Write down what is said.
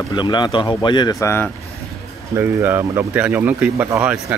ព្រលឹមឡើងអត់ទាន់ហូបអីទេដោយសារនៅម្ដុំផ្ទះខ្ញុំហ្នឹងគឺបិទអស់ហើយស្ងាត់។